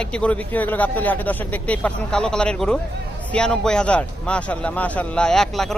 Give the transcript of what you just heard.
একটি গরু বিক্রি হয়ে গেল গাবতলী হাটে। দর্শক দেখতেই পাচ্ছেন কালো কালারের গরু, 96,000। মাশাল্লাহ মাশাল্লাহ, 1 লাখের।